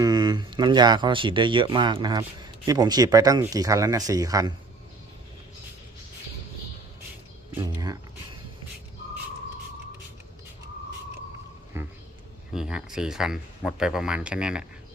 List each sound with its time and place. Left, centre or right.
0.0 s speech: centre
11.7 s a sound: centre
12.5 s speech: centre